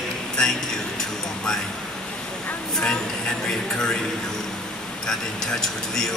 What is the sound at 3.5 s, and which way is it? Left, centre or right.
Speech, centre.